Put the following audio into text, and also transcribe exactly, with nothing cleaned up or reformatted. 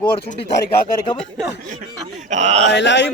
ગોળ છૂટી તારી ઘા કરે ખબર? હા, એલા.